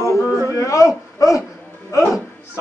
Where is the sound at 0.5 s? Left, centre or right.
Left.